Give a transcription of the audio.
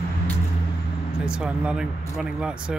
Daytime running lights there.